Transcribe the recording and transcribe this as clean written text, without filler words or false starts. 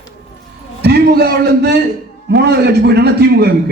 திமுகவிலிருந்து மூணாவது கட்சி போயிட்டாங்கன்னா திமுக.